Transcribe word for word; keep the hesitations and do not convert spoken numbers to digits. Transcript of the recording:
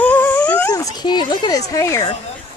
This one's cute. Look at his hair.